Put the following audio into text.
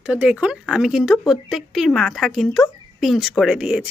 তো দেখুন, আমি কিন্তু প্রত্যেকটির মাথা কিন্তু পিঞ্চ করে দিয়েছি।